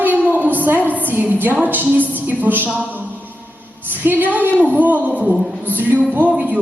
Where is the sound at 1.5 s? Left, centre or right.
Right.